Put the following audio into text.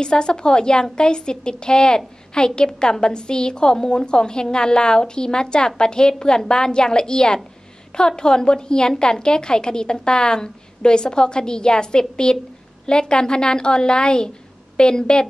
ຊາສະເພາະຢ່າງໃກ້ຊິດຕິດແທດ, ໃຫ້ເກັບກຳບັນຊີຂໍ້ມູນຂອງແຮງງານລາວທີ່ມາຈາກປະເທດເພື່ອນບ້ານຢ່າງລະອຽດ, ຖອດຖອນບົດຮຽນການແກ້ໄຂຄະດີຕ່າງໆ, ໂດຍສະເພາະຄະດີຢາເສບຕິດ ແລະ ການພະນັນອອນລາຍ ເປັນແບບ